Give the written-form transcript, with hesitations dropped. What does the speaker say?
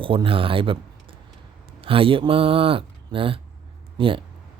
คนหายแบบ หายเยอะมากนะ เนี่ย